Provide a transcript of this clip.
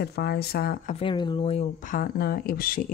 Advisor, a very loyal partner if she